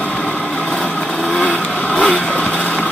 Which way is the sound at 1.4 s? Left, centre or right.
Left.